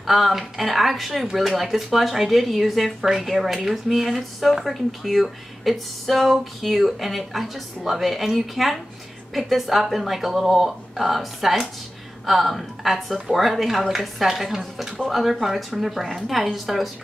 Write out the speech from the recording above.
And I actually really like this blush. I did use it for a get ready with me, and it's so freaking cute. It's so cute, and I just love it. And you can pick this up in like a little set at Sephora. They have like a set that comes with a couple other products from the brand. Yeah, I just thought it was super